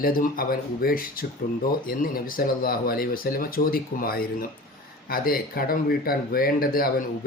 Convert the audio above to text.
വല്ലതും അവൻ ഉപേക്ഷിച്ചിട്ടുണ്ടോ എന്ന് നബി സല്ലല്ലാഹു അലൈഹി വസല്ലമ ചോദിക്കുമായിരുന്നു. അതെ, കടം വീട്ടാൻ വേണ്ടത് അവൻ.